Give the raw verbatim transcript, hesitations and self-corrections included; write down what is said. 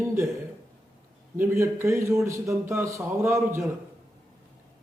ಹಿಂದೆ ನಿಮಗೆ ಕೈ ಜೋಡಿಸಿದಂಥ ಸಾವಿರಾರು ಜನ.